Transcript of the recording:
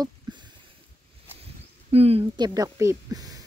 เก็บดอกปีบ